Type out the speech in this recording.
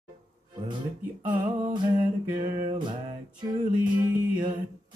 Well, if you all had a girl like Julia.